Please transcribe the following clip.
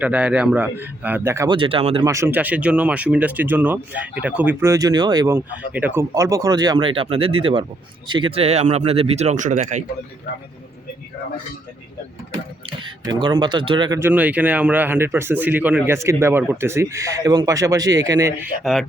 ডায়ারে আমরা দেখাবো, যেটা আমাদের মাশরুম চাষের জন্য, মাশরুম ইন্ডাস্ট্রির জন্য এটা খুবই প্রয়োজনীয় এবং এটা খুব অল্প খরচে আমরা এটা আপনাদের দিতে পারবো। সেক্ষেত্রে আমরা আপনাদের ভিতরের অংশটা দেখাই। গরম বাতাস ধরে রাখার জন্য এখানে আমরা 100% সিলিকনের গ্যাসকেট ব্যবহার করতেছি এবং পাশাপাশি এখানে